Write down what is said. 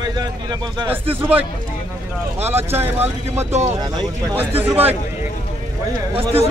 35 रुपए. माल अच्छा है, माल की कीमत दो. 35 रुपए, 35.